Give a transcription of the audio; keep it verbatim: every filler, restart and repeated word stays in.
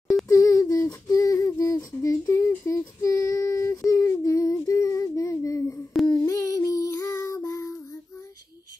Maybe how about I wash?